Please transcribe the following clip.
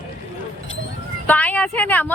તો અહીંયા છે ને આ.